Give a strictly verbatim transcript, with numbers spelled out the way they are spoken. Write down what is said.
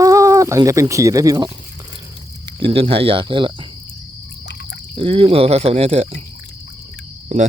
หลังเนี้ยเป็นขีดเลยพี่น้อง กินจนหายอยากเลยล่ะ อื้อมาเขาเขาแน่แท้ นะ